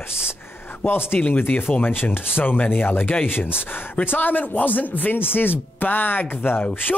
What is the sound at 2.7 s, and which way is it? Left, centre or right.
Speech, left.